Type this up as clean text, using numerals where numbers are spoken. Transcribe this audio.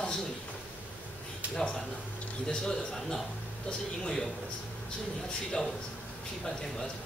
告诉你，你不要烦恼，你的所有的烦恼都是因为有我执，所以你要去掉我执，去半天我要怎么？